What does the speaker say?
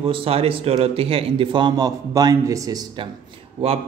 वो सारी स्टोर होती है in the form of binary system. वो आप।